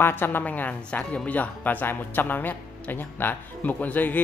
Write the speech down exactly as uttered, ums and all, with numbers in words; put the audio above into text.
ba trăm năm mươi ngàn giá thị trường bây giờ và dài một trăm năm mươi mét. Đây nhá. Đấy, một cuộn dây.